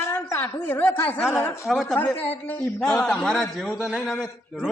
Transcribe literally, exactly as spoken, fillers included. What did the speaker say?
ટાટું હેરો ખાય છે. હવે તમે એટલે એમના તો તમારા જેવું તો નહીં ને અમે.